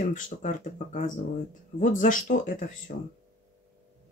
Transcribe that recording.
Что карты показывают. Вот за что это все.